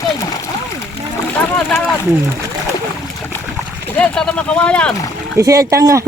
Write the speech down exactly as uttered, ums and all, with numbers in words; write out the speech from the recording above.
Tangan, tangan. Hmm. Sige, tatama kawayan. Isi tanga.